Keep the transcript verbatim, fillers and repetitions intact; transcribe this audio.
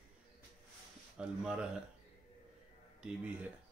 अलमारा है, टीवी है।